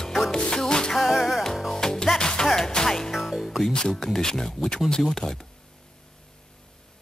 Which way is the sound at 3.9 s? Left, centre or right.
Centre.